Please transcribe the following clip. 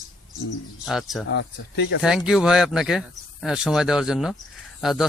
আচ্ছা। আচ্ছা, ঠিক আছে। Thank you ভাই আপনাকে সময় দেওয়ার জন্য।